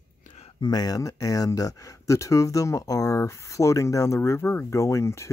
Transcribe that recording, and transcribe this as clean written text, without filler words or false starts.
man, and the two of them are floating down the river going